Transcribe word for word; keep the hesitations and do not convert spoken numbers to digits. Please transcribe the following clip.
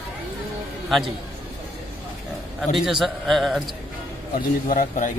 हाँ जी, अभी जैसा अर्जुन जी द्वारा कराई।